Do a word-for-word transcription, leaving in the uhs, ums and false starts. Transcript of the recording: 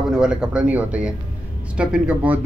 होने वाला कपड़ा नहीं होता। ये स्टफ इनका बहुत।